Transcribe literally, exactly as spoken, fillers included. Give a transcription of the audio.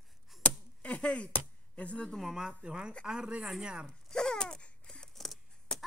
Eight. Ese es de tu mamá. Te van a regañar.